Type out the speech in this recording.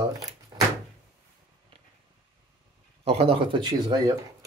أو خلينا ناخذ فد شيء صغير.